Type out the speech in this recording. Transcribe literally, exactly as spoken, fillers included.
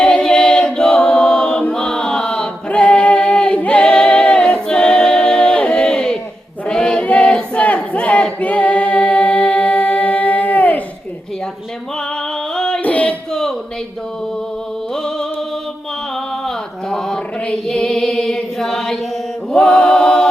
Є дома, прийде, прийде серце пішки. Як немає коней дома, то приїжджай.